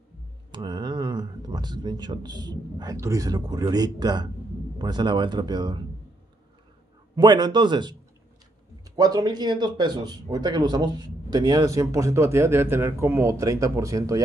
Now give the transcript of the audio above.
Ah, tomaste screenshots. Ay, Turi se le ocurrió ahorita ponerse a lavar el trapeador. Bueno, entonces, 4,500 pesos. Ahorita que lo usamos tenía el 100% de batería, debe tener como 30% ya.